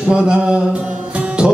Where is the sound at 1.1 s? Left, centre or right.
Centre.